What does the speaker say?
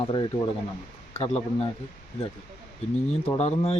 മാത്രമേ ഇട്ട് കൊടുക്കുന്നുള്ളൂ, കടലപ്പിണ്ണാക്ക് ഇതൊക്കെ. പിന്നെ ഇനിയും തുടർന്ന്.